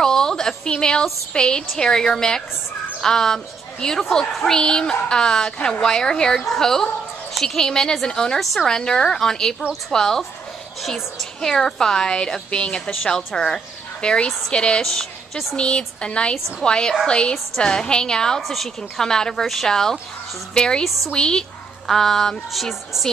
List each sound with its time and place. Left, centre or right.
0.0 s a sound: centre
1.3 s a woman's voice: centre
18.4 s a woman's voice: centre
18.8 s a woman's voice: centre